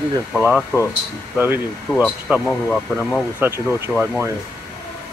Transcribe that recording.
Idem polako da vidim tu ako šta mogu, ako ne mogu, sad će doći ovaj moj.